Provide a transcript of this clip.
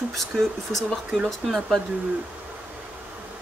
Parce qu'il faut savoir que lorsqu'on n'a pas de.